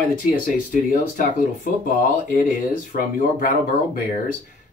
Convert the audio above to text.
The TSA Studios, talk a little football. It is from your Brattleboro Bears.